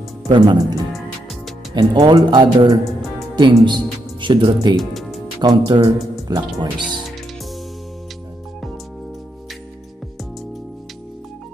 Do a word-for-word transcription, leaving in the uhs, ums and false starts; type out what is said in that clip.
permanently. And all other teams should rotate counterclockwise.